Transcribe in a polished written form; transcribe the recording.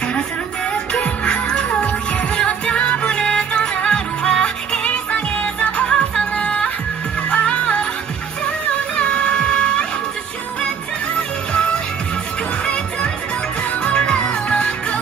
사랑스러운 느낌. Oh yeah. 따분했던 하루와 일상에서 벗어나. Oh, tonight, just you and I. 지구를 던지고 떠올라.